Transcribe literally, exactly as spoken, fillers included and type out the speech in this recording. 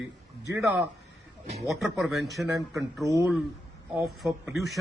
جیہڑا Water Prevention and Control of Pollution.